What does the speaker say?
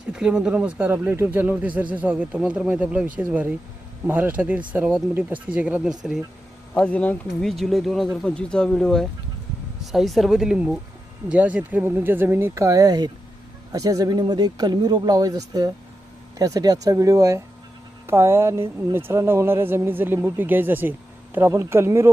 शेतकरी बंधू नमस्कार. आपल्या यूट्यूब चॅनलवरती सरसे स्वागत. तुम्हाला तर माहिती आहे, आपला विशेष भारी महाराष्ट्रातील सर्वात मोठी 35 एकरात नर्सरी. आज दिनांक 20 जुलै 2025चा व्हिडिओ आहे. साई सरबती लिंबू. ज्या शेतकरी बंधूंच्या जमिनी काळ्या आहेत, अशा जमिनीमध्ये कलमी रोप लावायचं असतं, त्यासाठी आजचा व्हिडिओ आहे. काळ्या आणि निचरा न होणाऱ्या जमिनीत जर लिंबू पीक घ्यायचं असेल तर आपण कलमी रोप.